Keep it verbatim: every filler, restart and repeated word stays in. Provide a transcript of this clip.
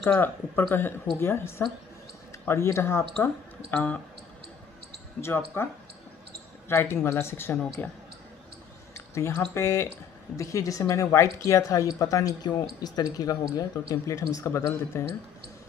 का ऊपर का हो गया हिस्सा, और ये रहा आपका आ, जो आपका राइटिंग वाला सेक्शन हो गया। तो यहाँ पे देखिए जैसे मैंने वाइट किया था, ये पता नहीं क्यों इस तरीके का हो गया, तो टेम्पलेट हम इसका बदल देते हैं।